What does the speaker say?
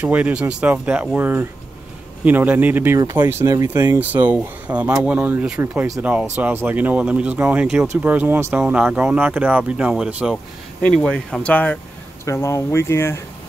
Actuators and stuff that were, you know, that need to be replaced and everything. So I went on and just replaced it all. So I was like, you know what, let me just go ahead and kill two birds with one stone. I go knock it out, be done with it. So anyway, I'm tired. It's been a long weekend.